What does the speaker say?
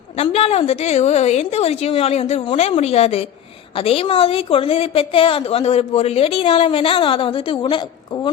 நம்மளால் வந்துட்டு எந்த ஒரு ஜீவனாலையும் வந்து உணர முடியாது. அதே மாதிரி குழந்தைகளை பெற்ற அந்த அந்த ஒரு லேடினால வேணால் அதை வந்துட்டு.